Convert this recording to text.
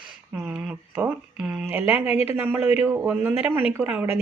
അപ്പോൾ എല്ലാം കഴിഞ്ഞിട്ട് നമ്മളൊരു 1.5 മണിക്കൂർ അവിടെ.